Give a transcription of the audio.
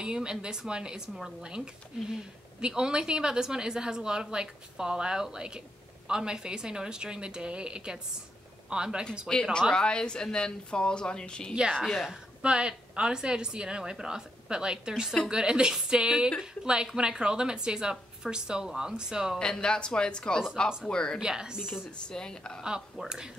And this one is more length. The only thing about this one is it has a lot of like fallout, like on my face. I noticed during the day it gets on, but I can just wipe it off. It dries and then falls on your cheeks. Yeah. But honestly, I just see it and I wipe it off. But like they're so good and they stay, like when I curl them, it stays up for so long. So, and that's why it's called Upward. Yes. Because it's staying up. Upward.